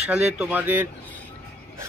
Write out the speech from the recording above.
সালে তোমাদের।